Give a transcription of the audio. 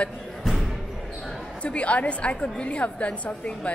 To be honest, I could really have done something, but